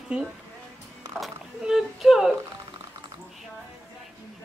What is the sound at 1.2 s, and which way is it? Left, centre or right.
Splash, centre.